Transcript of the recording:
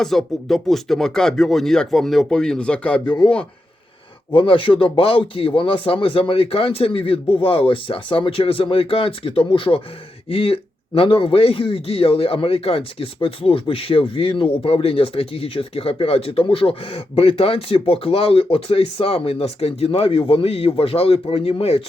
Допустимо, К-бюро, ніяк вам не оповім за К-бюро. Вона щодо Балтії, вона саме з американцями відбувалася, саме через американські, тому що і на Норвегію діяли американські спецслужби ще в війну, управління стратегічних операцій, тому що британці поклали оцей самий на Скандинавію, вони її вважали пронімецькою.